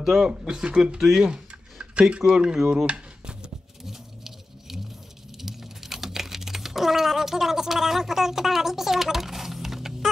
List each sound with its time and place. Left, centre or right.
0.0 s speech: centre
0.3 s speech: centre
1.2 s a sound: right
2.5 s speech: centre
2.9 s a sound: right
3.8 s patter: centre
5.4 s typing: centre